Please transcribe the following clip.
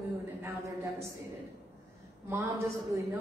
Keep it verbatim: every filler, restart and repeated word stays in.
Moon, and now they're devastated. Mom doesn't really know.